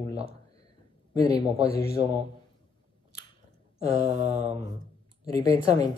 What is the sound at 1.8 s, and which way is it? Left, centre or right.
Speech, centre.